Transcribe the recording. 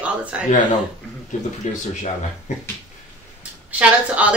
All the time. Yeah, no. Give the producer a shout out. Shout out to all the